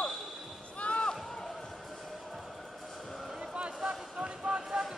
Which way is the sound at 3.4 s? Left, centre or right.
Right.